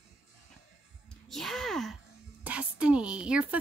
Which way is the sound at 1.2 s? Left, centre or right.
Centre.